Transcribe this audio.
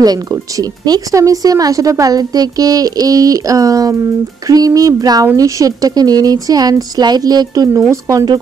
Blend করছি। Next আমি same eyeshadow palette থেকে এই ক্রিমি ব্রাউনি শেডটাকে নিয়ে নিচ্ছি অ্যান্ড স্লাইটলি একটু নোজ কন্ট্রোল।